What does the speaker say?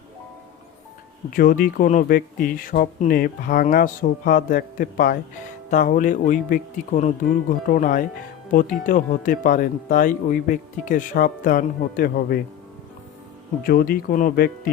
যদি কোনো ব্যক্তি স্বপ্নে ভাঙা সোফা দেখতে পায়, তাহলে ওই ব্যক্তি কোনো দুর্ঘটনায় পতিত হতে পারেন, তাই ওই ব্যক্তিকে সাবধান হতে হবে। যদি কোনো ব্যক্তি